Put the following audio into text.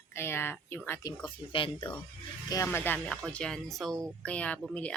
Kaya yung ating coffee vendo. Kaya madami ako dyan. So, kaya bumili.